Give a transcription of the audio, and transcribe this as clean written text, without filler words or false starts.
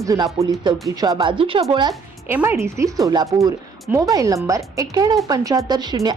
जुना पोलीस चौकीच्या बाजूच्या बोळात, MIDC Solapur. Mobile number 91750.